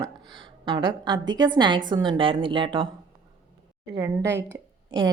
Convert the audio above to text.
അവിടെ അധികം സ്നാക്സ് ഒന്നും ഉണ്ടായിരുന്നില്ല കേട്ടോ. രണ്ടായിട്ട്.